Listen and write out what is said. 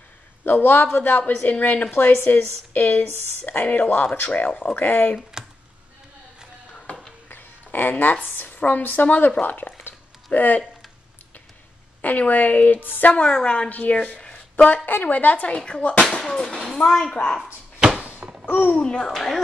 The lava that was in random places is, I made a lava trail, okay? And that's from some other project. But anyway, it's somewhere around here. But anyway, that's how you code Minecraft. Ooh, no.